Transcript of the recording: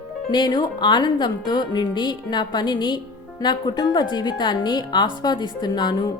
నేను ఆనందంతో నిండి నా పనిని, నా కుటుంబ జీవితాన్ని ఆస్వాదిస్తున్నాను.